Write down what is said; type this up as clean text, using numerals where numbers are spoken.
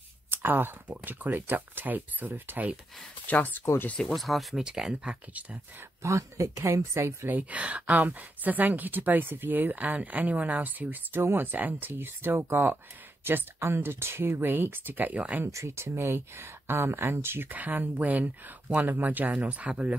Oh, what do you call it? Duct tape sort of tape. Just gorgeous. It was hard for me to get in the package though, but it came safely. So thank you to both of you, and anyone else who still wants to enter. You've still got just under 2 weeks to get your entry to me, and you can win one of my journals. Have a look.